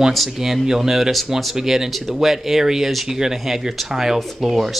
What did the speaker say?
Once again, you'll notice once we get into the wet areas, you're going to have your tile floors.